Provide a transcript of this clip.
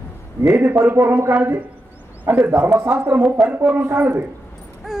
ఏది పరిపూర్ణం కానిది అంటే ధర్మశాస్త్రము పరిపూర్ణం కానిది.